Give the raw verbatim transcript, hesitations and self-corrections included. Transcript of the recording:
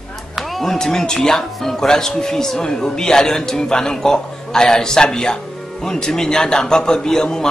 Wontumi ntua nkɔla school fees, obi yare, ntumi fa ne nkɔ ayaresabea, wontumi nya dan papa biara mu ma.